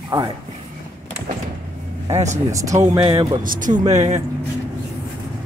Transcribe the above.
All right. Actually, it's Towman, but it's two man.